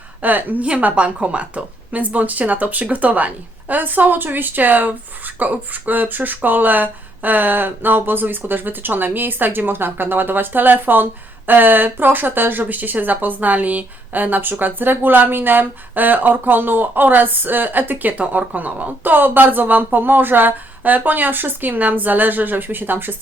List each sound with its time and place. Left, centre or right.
0.2 s a woman's voice: right